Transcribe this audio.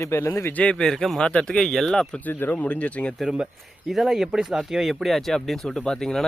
பேர்லேருந்து விஜய் பேருக்கு மாற்றுறதுக்கு எல்லா ப்ரொசீஜரும் முடிஞ்சிருச்சுங்க. திரும்ப இதெல்லாம் எப்படி சாத்தியம், எப்படி ஆச்சு அப்படின்னு சொல்லிட்டு பார்த்தீங்கன்னா,